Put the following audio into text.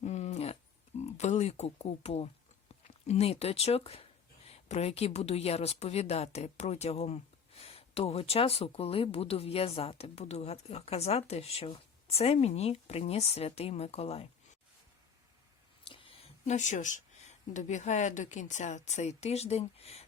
велику купу ниточок, про які буду я розповідати протягом того часу, коли буду в'язати. Буду казати, що це мені приніс Святий Миколай. Ну що ж, добігає до кінця цей тиждень.